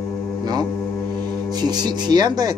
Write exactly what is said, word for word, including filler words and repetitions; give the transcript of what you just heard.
¿no? Si, si, si anda.